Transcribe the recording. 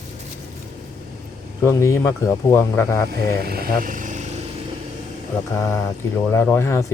ช่วงนี้มะเขือพวงราคาแพงนะครับ ราคากิโลละ